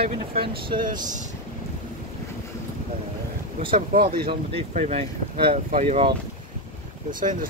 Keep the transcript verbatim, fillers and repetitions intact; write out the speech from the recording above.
Saving the fences. Uh, we said before these underneath for you, uh, for you on. They're saying there's